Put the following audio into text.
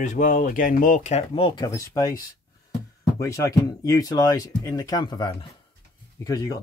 As well, again, more cover space, which I can utilize in the camper van because you've got